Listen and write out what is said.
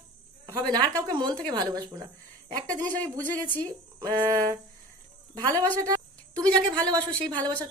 হবে না, আর কাউকে মন থেকে ভালোবাসবো না। একটা জিনিস আমি বুঝে গেছি, ভালোবাসাটা তুমি যাকে ভালোবাসো সেই ভালোবাসার।